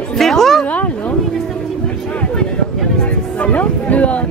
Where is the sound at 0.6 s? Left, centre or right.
Left.